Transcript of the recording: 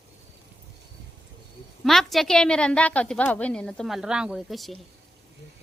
मागच्या कॅमेऱ्यानं दाखवते भाऊ बहिणीनं तुम्हाला रांगोळी कशी आहे.